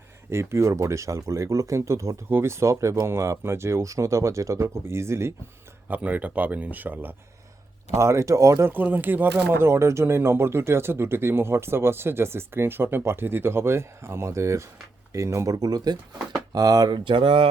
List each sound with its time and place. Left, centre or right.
0.3 s speech: right
5.9 s speech: right
7.9 s speech: right
8.6 s speech: right
15.5 s speech: right